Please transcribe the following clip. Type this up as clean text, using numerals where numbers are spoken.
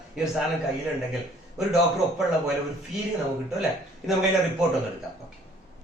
ഈ ഒരു സാധനം കയ്യിലുണ്ടെങ്കിൽ ഒരു ഡോക്ടർ ഒപ്പമുള്ള പോലെ ഒരു ഫീലിംഗ് നമുക്ക് കിട്ടും അല്ലേ? ഇത് നമുക്ക് അതിന്റെ റിപ്പോർട്ട് ഒന്ന് എടുക്കാം. ഓക്കെ.